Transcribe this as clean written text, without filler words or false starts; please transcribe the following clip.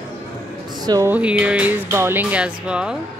So here is bowling as well.